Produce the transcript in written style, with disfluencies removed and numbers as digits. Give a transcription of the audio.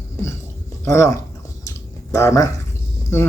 Ano? Dami.